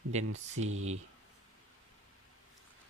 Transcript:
เด่น4